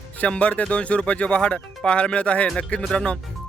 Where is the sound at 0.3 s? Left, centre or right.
Left.